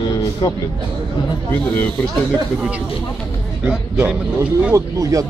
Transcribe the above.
Каплін, він представник Медведчука. Він, да, от, ну, я.